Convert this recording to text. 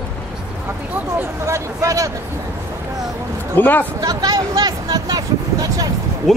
А кто должен наводить порядок? У нас... Какая власть над нашим начальством? У